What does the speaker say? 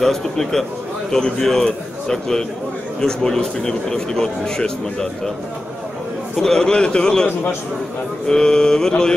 Zastupnika, to bi bio, dakle, još bolji uspjeh nego prošle godine, 6 mandata. Gledajte, vrlo.